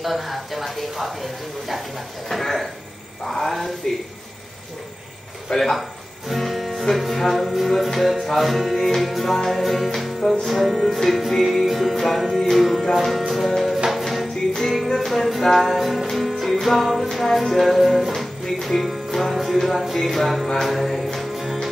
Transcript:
ต้นนะครับ จะมาตีคอร์ดเพลงยิ่งรู้จักยิ่งรักเธอ 5 3 4ไปเลยครับ สักคำว่าเธอทำได้อย่างไร เพราะฉันรู้สึกดีทุกครั้งที่อยู่กับเธอ ที่จริงนั้นตั้งแต่ ที่เรานั้นได้เจอ ไม่คิดว่าจะรักได้มากมาย